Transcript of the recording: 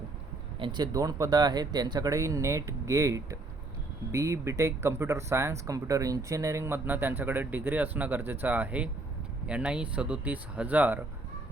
यांचे दोन पदं आहेत. त्यांच्याकडेही NET, GATE, BE, BTech computer science, computer इंजिनिअरिंगमधनं त्यांच्याकडे डिग्री असणं गरजेचं आहे. यांनाही 37,000.